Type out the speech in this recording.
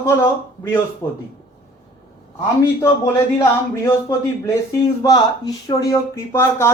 হলো বৃহস্পতি। আমি তো বলে দিলাম বৃহস্পতি ব্লেসিংস বা ঈশ্বরীয় কৃপার।